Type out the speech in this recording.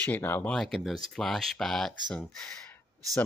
And I like in those flashbacks and some.